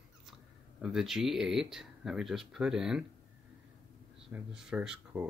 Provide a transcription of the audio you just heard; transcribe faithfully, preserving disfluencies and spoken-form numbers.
Of the G eight that we just put in. So we have the first cord.